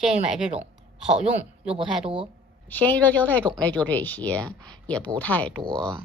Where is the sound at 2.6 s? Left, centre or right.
Centre.